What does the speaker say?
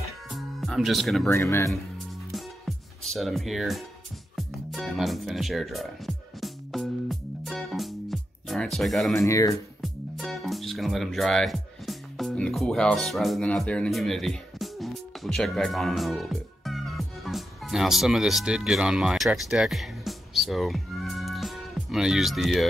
I'm just gonna bring them in, set them here, and let them finish air dry. All right, so I got them in here. Just gonna let them dry in the cool house rather than out there in the humidity. We'll check back on them in a little bit. Now, some of this did get on my Trex deck, so I'm gonna use the